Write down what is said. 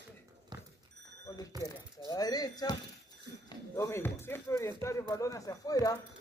Con la izquierda hacia la derecha. Lo mismo, siempre orientar el balón hacia afuera.